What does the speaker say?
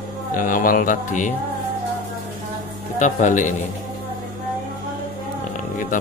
Yang awal tadi kita balik ini. Nah, kita